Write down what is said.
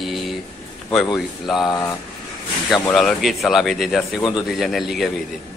Poi voi la larghezza la vedete a secondo degli anelli che avete.